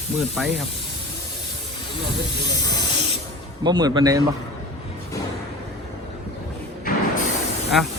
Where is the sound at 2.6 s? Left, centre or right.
Centre.